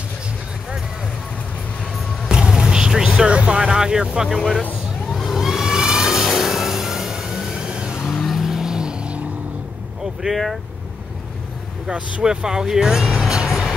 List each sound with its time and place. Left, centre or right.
2.2 s vehicle: centre
4.3 s speech: centre
5.1 s vehicle: centre
5.4 s vehicle: centre
8.1 s vehicle: centre; by 9.3 s right
10.3 s speech: centre
11.9 s speech: centre